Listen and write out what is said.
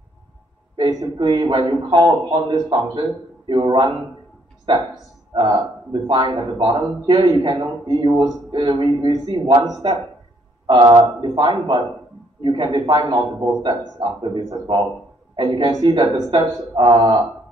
Basically, when you call upon this function, it will run steps defined at the bottom. Here you can you will we see one step defined, but you can define multiple steps after this as well. And you can see that the steps are